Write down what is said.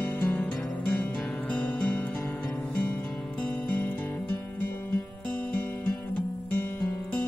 (no speech)